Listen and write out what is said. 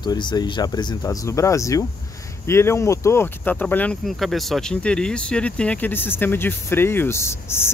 Motores aí já apresentados no Brasil. E ele é um motor que está trabalhando com um cabeçote inteiriço e ele tem aquele sistema de freios.